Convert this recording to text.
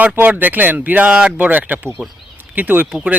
পর দেখলেন বিরাট বড় একটা পুকুর, কিন্তু ওই পুকুরে।